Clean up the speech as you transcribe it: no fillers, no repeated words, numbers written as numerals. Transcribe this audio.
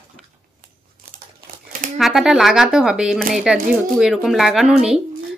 হাতাটা লাগাতে হবে, মানে এটা যেহেতু এরকম লাগানো নেই।